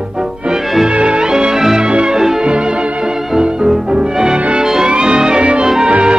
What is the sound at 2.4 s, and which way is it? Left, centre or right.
Music, right.